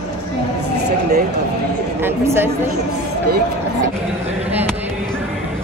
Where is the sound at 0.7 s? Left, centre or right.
Right.